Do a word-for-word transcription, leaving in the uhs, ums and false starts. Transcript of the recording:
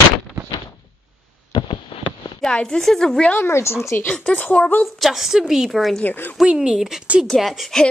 Guys, this is a real emergency. There's horrible Justin Bieber in here. We need to get him.